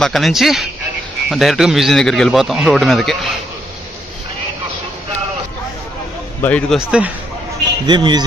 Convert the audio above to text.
పక్క నుంచి డైరెక్ట్గా మ్యూజియం దగ్గరికి వెళ్ళిపోతాం రోడ్డు మీదకి. బయటకు వస్తే ఇదే మ్యూజియం.